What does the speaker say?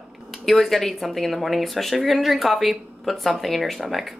You always got to eat something in the morning, especially if you're going to drink coffee. Put something in your stomach.